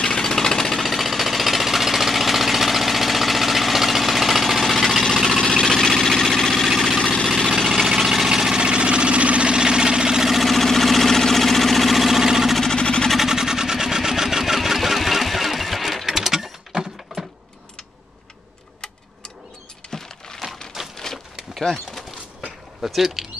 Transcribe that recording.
Okay, that's it.